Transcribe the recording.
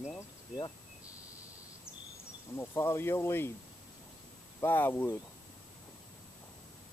No? Yeah. I'm going to follow your lead. Firewood.